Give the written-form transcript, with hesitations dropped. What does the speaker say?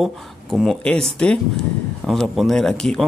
Como este. Vamos a poner aquí.